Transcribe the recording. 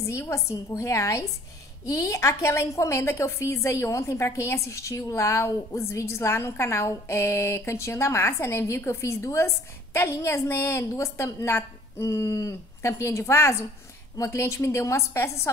A R$ 5. E aquela encomenda que eu fiz aí ontem, pra quem assistiu lá os vídeos lá no canal Cantinho da Márcia, né? Viu que eu fiz duas telinhas, né? Duas tampinha de vaso. Uma cliente me deu umas peças só.